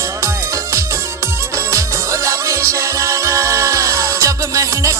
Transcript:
जब महीने।